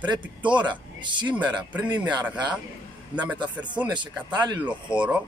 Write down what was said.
Πρέπει τώρα, σήμερα, πριν είναι αργά, να μεταφερθούν σε κατάλληλο χώρο.